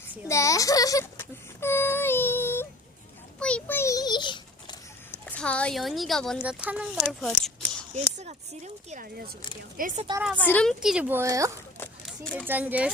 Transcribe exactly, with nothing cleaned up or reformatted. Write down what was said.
네. 뿌이 뿌이 뿌이. 자, 연희가 먼저 타는 걸 보여줄게요. 예스가 지름길 알려줄게요. 예스 따라와봐요. 지름길이 뭐예요? 일단.